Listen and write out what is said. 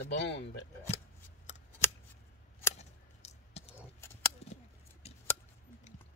The bone, but.